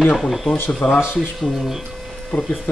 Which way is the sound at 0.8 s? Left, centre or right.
Left.